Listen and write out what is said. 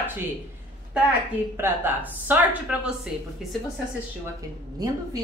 Tá aqui para dar sorte para você, porque se você assistiu aquele lindo vídeo.